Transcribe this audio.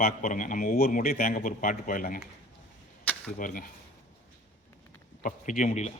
பார்க்க போகிறோங்க. நம்ம ஒவ்வொரு மூட்டையும் தேங்காய் பருப்பு பாட்டு போயிடலாங்க. இது பாருங்கள், பிடிக்கவே முடியல.